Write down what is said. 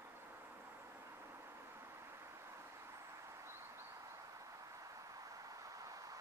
(no speech)